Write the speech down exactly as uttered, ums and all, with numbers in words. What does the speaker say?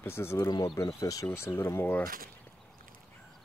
This is a little more beneficial. It's a little more.